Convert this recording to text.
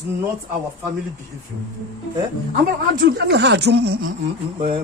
Not our family behavior. Eh? Ajụ anaghị ajụ.